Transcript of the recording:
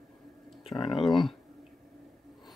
Try another one.